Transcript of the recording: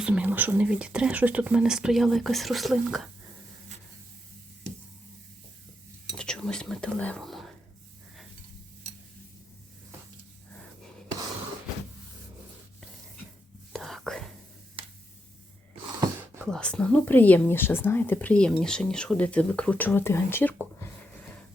Зрозуміло, що не відітре. Щось тут в мене стояла якась рослинка. В чомусь металевому. Так. Класно. Ну, приємніше, знаєте, приємніше, ніж ходити викручувати ганчірку.